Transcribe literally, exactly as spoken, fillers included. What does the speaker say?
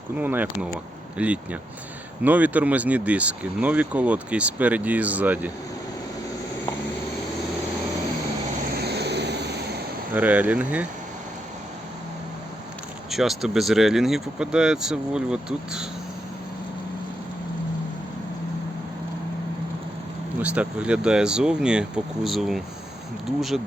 Ну, вона як нова, літня. Нові тормозні диски, нові колодки і спереді, і ззаді. Релінги. Часто без релінгів попадається Volvo. Тут ось так виглядає зовні по кузову. Дуже.